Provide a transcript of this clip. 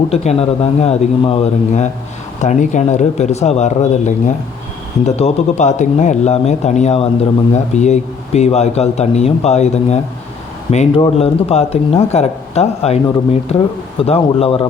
கூட்டு கிணறு தாங்க அதிகமாக வருங்க. தனி கிணறு பெருசாக வர்றதில்லைங்க. இந்த தோப்புக்கு பார்த்திங்கன்னா எல்லாமே தனியாக வந்துருமுங்க. பிஐபி வாய்க்கால் தண்ணியும் பாயுதுங்க. மெயின் ரோட்லேருந்து பார்த்திங்கன்னா கரெக்டாக 500 மீட்ரு தான் உள்ளே வர்ற.